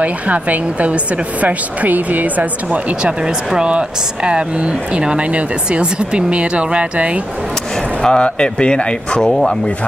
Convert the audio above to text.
Having those sort of first previews as to what each other has brought, you know, and I know that sales have been made already. It being April, and we've